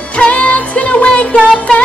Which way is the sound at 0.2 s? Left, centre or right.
Left.